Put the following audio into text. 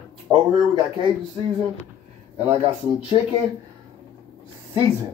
Over here we got Cajun season, and I got some chicken season.